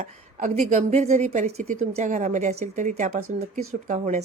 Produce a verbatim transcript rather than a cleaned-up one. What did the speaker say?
अगदी गंभीर जरी परिस्थिती तुमच्या घरामध्ये असेल तरी त्यापासून नक्कीच सुटका होण्यास.